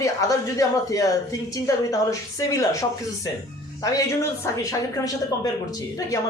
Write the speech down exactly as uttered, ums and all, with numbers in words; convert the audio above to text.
আদার যদি আমরা থিঙ্ক চিন্তা করি তাহলে সিমিলার, সব কিছু সেম। আমি এই জন্য সাকিব শাকিব খানের সাথে কম্পেয়ার করছি। এটা কি আমার?